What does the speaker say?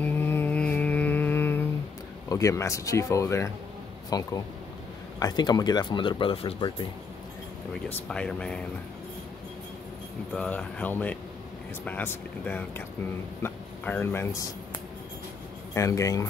We'll get Master Chief over there. Funko. I think I'm gonna get that for my little brother for his birthday. Then we get Spider-Man, the helmet, his mask, and then Captain Iron Man's Endgame.